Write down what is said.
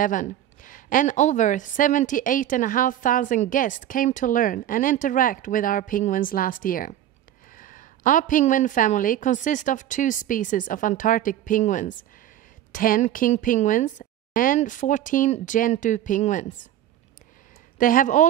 And over 78,500 guests came to learn and interact with our penguins last year. Our penguin family consists of two species of Antarctic penguins, 10 king penguins and 14 gentoo penguins. They have all